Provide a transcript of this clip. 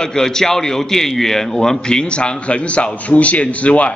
个交流电源我们平常很少出现之外。